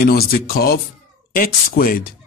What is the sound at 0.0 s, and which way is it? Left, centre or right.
Speech, left.